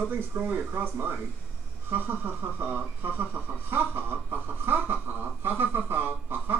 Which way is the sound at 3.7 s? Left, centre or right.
Right.